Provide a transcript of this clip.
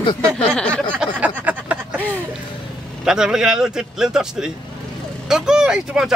That's a little touch today. Oh, go, I used to want.